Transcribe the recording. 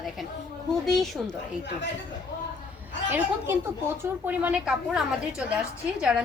দেখেন খুবই সুন্দর এই কুর্তি। এরকম কিন্তু প্রচুর পরিমাণে কাপড় আমাদের চলে আসছে। যারা